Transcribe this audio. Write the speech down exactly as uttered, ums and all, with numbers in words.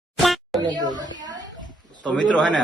તો મિત્રો હે ને.